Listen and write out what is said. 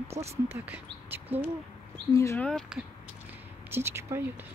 Классно так, тепло, не жарко, птички поют.